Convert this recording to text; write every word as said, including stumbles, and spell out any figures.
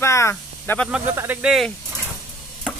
Pa, dapat magluta digdi.